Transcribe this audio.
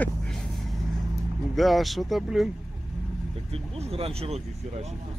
Да, что-то, блин. Так ты будешь Гранд Чероки херачить?